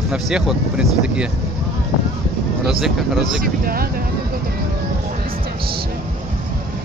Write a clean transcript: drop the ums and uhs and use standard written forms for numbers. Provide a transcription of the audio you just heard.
На всех вот, в принципе, такие разыка. Всегда, да, погода блестящая.